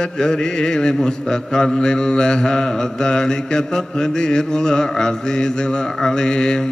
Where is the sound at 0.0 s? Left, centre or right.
Centre.